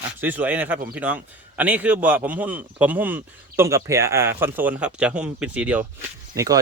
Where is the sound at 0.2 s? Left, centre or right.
Centre.